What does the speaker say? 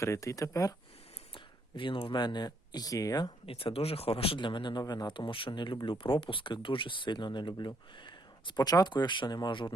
Відкритий тепер. Він в мене є, і це дуже хороша для мене новина, тому що не люблю пропуски, дуже сильно не люблю. Спочатку, якщо нема журналу.